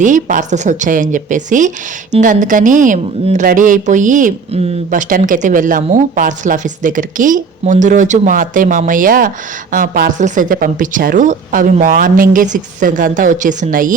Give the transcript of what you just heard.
Parcels వచ్చాయని చెప్పేసి. ఇంకా అందుకని రెడీ అయిపోయి బస్ స్టాండ్కి అయితే వెళ్ళాము పార్సల్ ఆఫీస్ దగ్గరికి. ముందు రోజు మా అత్తయ్య మామయ్య పార్సల్స్ అయితే పంపించారు. అవి మార్నింగే 6 అంతా వచ్చేస్తున్నాయి.